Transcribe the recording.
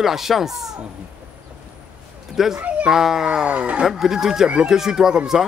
La chance. Peut-être t'as un petit truc qui est bloqué sur toi comme ça.